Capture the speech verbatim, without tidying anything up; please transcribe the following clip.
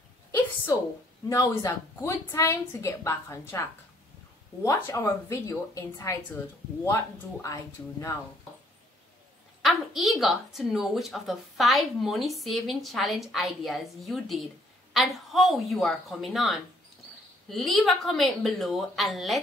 If so, now is a good time to get back on track. Watch our video entitled, What Do I Do Now? I'm eager to know which of the five money saving challenge ideas you did and how you are coming on. Leave a comment below and let